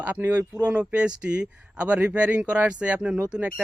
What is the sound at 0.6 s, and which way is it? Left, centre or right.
Speech, right.